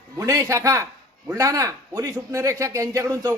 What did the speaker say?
गुन्हे शाखा बुलढाणा पोलीस उपनिरीक्षक यांच्याकडून.